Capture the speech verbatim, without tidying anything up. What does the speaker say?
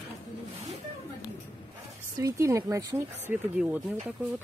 Светильник-ночник светодиодный вот такой вот.